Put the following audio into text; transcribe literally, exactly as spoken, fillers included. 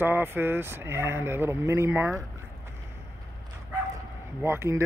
Office and a little mini mart. Walking